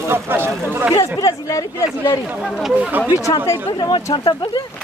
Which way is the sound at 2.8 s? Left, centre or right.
Right.